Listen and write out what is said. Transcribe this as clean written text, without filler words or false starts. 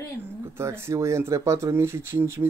Cu taxiul e între 4.000 și 5.000.